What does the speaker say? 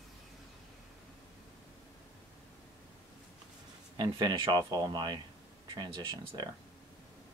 And finish off all my transitions there.